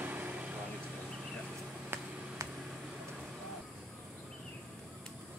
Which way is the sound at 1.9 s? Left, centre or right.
Right.